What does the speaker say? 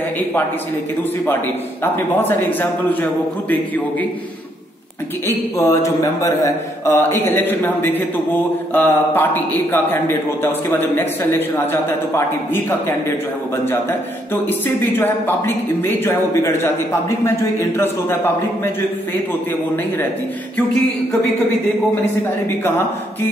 हैं एक पार्टी से लेकर दूसरी पार्टी। आपने बहुत सारे एग्जाम्पल जो है वो खुद देखी होगी कि एक जो मेंबर है, एक इलेक्शन में हम देखें तो वो पार्टी ए का कैंडिडेट होता है, उसके बाद जब नेक्स्ट इलेक्शन आ जाता है तो पार्टी बी का कैंडिडेट जो है वो बन जाता है। तो इससे भी जो है पब्लिक इमेज जो है वो बिगड़ जाती है, पब्लिक में जो एक इंटरेस्ट होता है, पब्लिक में जो एक फेथ होती है वो नहीं रहती। क्योंकि कभी कभी देखो, मैंने इससे पहले भी कहा कि।